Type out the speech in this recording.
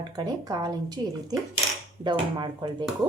ಕಡೆ 1/4 ಇಂಚು ಈ ರೀತಿ ಡೌನ್ ಮಾಡ್ಕೊಳ್ಬೇಕು.